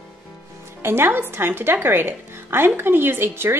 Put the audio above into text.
And now it's time to decorate it. I'm going to use a jersey.